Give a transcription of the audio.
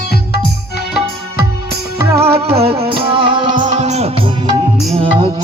ప్రాతకాలాన.